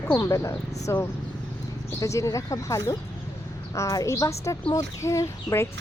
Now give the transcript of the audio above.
কমবে না। সো এটা জেনে রাখা ভালো। আর এই বাসটার মধ্যে।